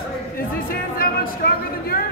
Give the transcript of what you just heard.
Is his hands that much stronger than yours?